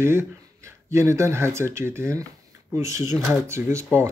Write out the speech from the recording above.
Yenidən həccə gedin. Bu sizin həcciniz batildir.